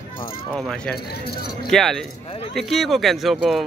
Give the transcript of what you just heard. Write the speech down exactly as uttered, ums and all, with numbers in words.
ओ माशा, क्या हाल है? ते की को कैंसो को?